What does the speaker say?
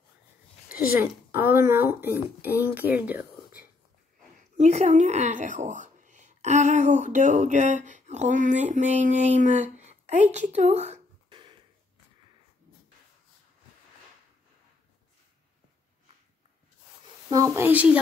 Ze zijn allemaal in één keer dood. Nu gaan we naar Aragog. Aragog doden, Ron meenemen. Eitje toch? Maar opeens ziet